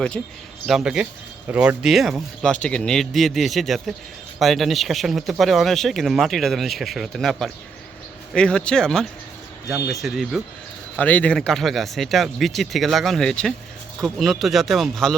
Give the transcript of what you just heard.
করেছি। ড্রামটাকে রড দিয়ে এবং প্লাস্টিকের নেট দিয়ে দিয়েছি যাতে পানিটা নিষ্কাশন হতে পারে অনায়াসে, কিন্তু মাটিটা যেন নিষ্কাশন হতে না পারে। এই হচ্ছে আমার জাম গাছের রিভিউ। আর এই দেখেন কাঁঠাল গাছ, এটা বিচি থেকে লাগানো হয়েছে, খুব উন্নত জাতের এবং ভালো।